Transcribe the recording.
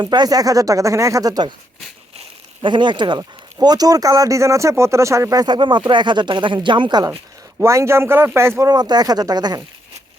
Price 1000 টাকা। দেখেন 1000 টাকা। দেখেন এই একটা কালার, প্রচুর কালার ডিজাইন আছে। প্রত্যেকটা শাড়ির প্রাইস থাকবে মাত্র 1000 টাকা। দেখেন জাম কালার, ওয়াইন জাম কালার, প্রাইস পড়বে মাত্র 1000 টাকা। দেখেন।